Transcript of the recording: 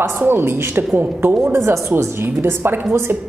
Faça uma lista com todas as suas dívidas para que você